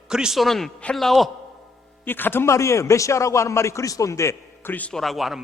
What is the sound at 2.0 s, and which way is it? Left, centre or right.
A man's voice, left.